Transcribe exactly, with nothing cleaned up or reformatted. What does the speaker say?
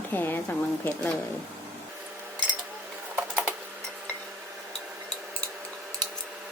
แท้จากเมืองเพชรเลย